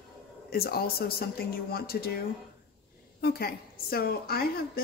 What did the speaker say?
is also something you want to do. Okay, so I have been